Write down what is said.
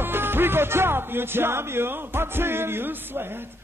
We go jam you, jam you, until you sweat.